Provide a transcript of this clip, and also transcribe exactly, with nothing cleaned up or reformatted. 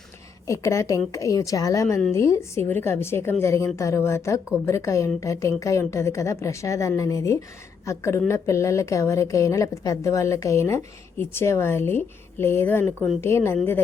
ఇక్కడ టెంకాయ చాలామంది శివుడికి అభిషేకం జరిగిన తర్వాత కొబ్బరికాయ ఉంట టెంకాయ ఉంటుంది కదా, ప్రసాదాన్ని అనేది అక్కడున్న పిల్లలకి ఎవరికైనా లేకపోతే పెద్దవాళ్ళకైనా ఇచ్చేవాలి. లేదు అనుకుంటే నంది.